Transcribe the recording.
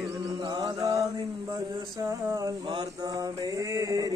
നാഥാ നിൻ വചസാൽ മാർത്താമേരി.